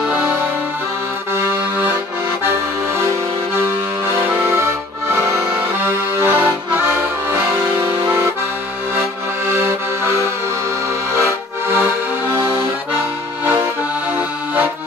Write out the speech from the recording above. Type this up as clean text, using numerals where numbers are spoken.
(no speech)